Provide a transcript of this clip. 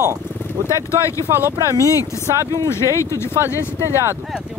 Bom, o Tectoy aqui falou pra mim que sabe um jeito de fazer esse telhado. É, eu tenho